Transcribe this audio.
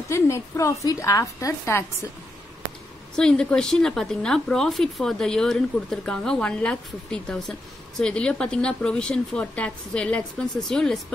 Net profit after tax. So இந்த கொஸ்டின்ல பார்த்தீங்கன்னா profit for the இயர்னு கொடுத்துருக்காங்க 1,50,000. ஸோ இதுலயே பார்த்தீங்கன்னா provision for tax, so எல்லா எக்ஸ்பென்சஸையும் லெஸ்.